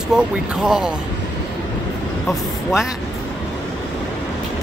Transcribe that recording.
What we call a flat.